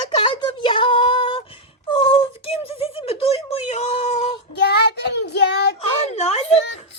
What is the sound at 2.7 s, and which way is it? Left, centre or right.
Speech, left.